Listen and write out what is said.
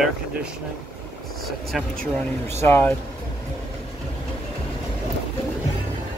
Air conditioning, set temperature on either side.